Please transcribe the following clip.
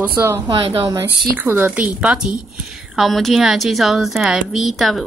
我是欢迎到我们西库的第8集。好，我们今天来介绍是这台 VW。